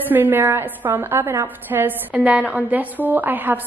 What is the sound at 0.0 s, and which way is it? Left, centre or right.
A woman's voice, right.